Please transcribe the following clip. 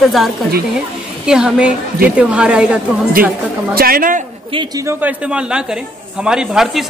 इंतजार करते हैं कि हमें ये त्योहार आएगा तो हम साल का कमा। चाइना की चीजों का इस्तेमाल ना करें, हमारी भारतीय।